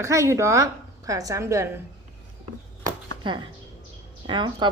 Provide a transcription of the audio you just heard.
ไคอยู่ดอกค่ะ 3 เดือน ค่ะ เอาขอบ